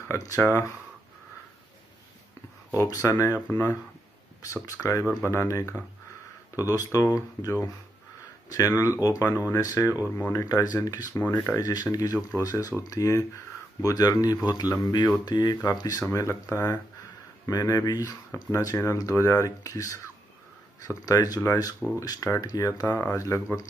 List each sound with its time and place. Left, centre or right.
0.2 s speech: left
2.7 s speech: left
4.6 s speech: left
11.1 s speech: left
11.5 s speech: left
17.5 s speech: left
22.8 s speech: left
23.1 s speech: left